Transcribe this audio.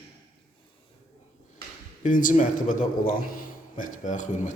Birinci mərtəbədə olan mətbəx, hörmətli.